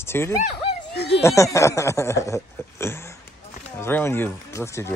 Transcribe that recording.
Tooted? It was right when you lifted your